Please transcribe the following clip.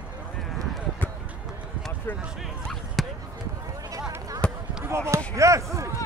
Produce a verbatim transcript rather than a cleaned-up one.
Yes!